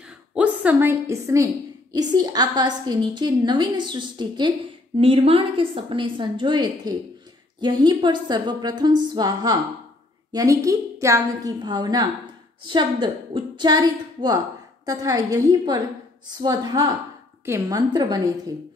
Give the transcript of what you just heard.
उस समय इसने इसी आकाश के नीचे नवीन सृष्टि के निर्माण के सपने संजोए थे। यहीं पर सर्वप्रथम स्वाहा यानी कि त्याग की भावना शब्द उच्चारित हुआ तथा यहीं पर स्वधा के मंत्र बने थे।